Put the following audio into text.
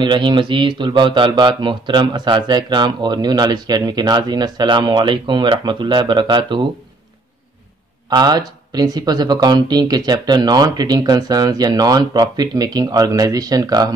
रहीम। अज़ीज़ तुलबा व तालिबात, मोहतरम असातिज़ा इकराम और new knowledge academy के नाज़रीन, अस्सलामु अलैकुम व रहमतुल्लाहि व बरकातुहू। आज principles of accounting के chapter non trading concerns या non profit making organisation का।